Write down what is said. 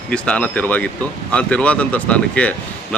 ಈ ಸ್ಥಾನ ತೆರವಾಗಿತ್ತು. ಆ ತೆರವಾದಂಥ ಸ್ಥಾನಕ್ಕೆ.